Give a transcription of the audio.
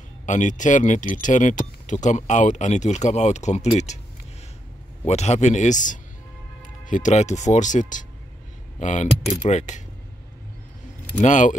and you turn it to come out, and it will come out complete. What happened is he tried to force it and it break. Now.